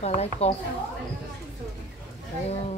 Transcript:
Palai cough.